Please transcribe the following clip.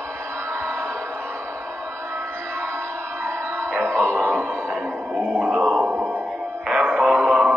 Heffalumps and Woozles. Heffalumps.